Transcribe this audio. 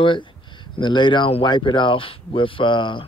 It, and then later on wipe it off with